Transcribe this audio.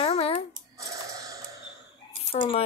Armor for my